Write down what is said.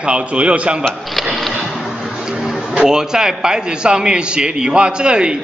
考左右相反。我在白纸上面写理化，这个。